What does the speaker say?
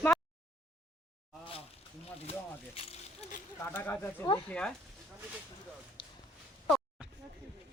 চুমা দিল আমাকে। কাটা গাছ আছে দেখে আয়।